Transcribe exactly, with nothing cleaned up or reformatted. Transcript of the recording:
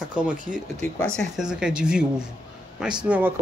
Essa cama aqui, eu tenho quase certeza que é de viúvo. Mas se não é uma cama